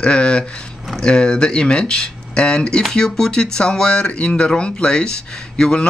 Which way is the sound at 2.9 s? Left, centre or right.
Centre.